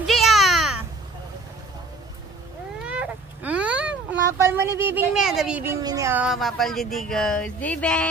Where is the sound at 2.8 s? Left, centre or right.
Centre.